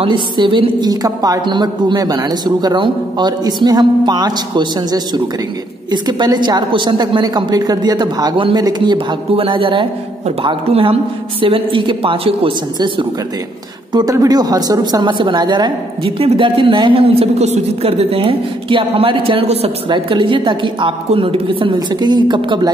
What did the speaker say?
7E का part number 2 में बनाने शुरू कर रहा हूं और इसमें हम 5 क्वेश्चन से शुरू करेंगे। इसके पहले 4 क्वेश्चन तक मैंने कंप्लीट कर दिया था भाग 1 में, लेकिन ये भाग 2 बनाया जा रहा है और भाग 2 में हम 7E के 5वें क्वेश्चन से शुरू करते हैं। टोटल वीडियो हरस्वरूप शर्मा से बनाया जा रहा है। जितने विद्यार्थी नए हैं उन सभी को सूचित कर देते हैं कि आप हमारे चैनल को सब्सक्राइब कर लीजिए ताकि आपको नोटिफिकेशन मिल सके कि कब कब।